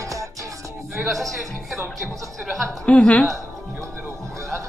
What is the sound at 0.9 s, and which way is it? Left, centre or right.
Speech, centre.